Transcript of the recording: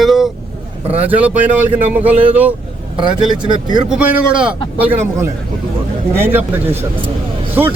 లేదు, ప్రజల పైన వాళ్ళకి నమ్మకం లేదు, ప్రజలు ఇచ్చిన తీర్పు పైన కూడా వాళ్ళకి నమ్మకం లేదు. ఇంకేం చెప్ప చేశారు.